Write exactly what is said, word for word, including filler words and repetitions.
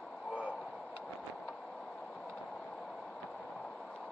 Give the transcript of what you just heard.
Whoa.